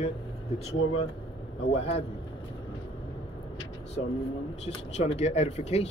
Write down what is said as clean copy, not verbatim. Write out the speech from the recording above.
The Torah, or what have you. So I mean, I'm just trying to get edification.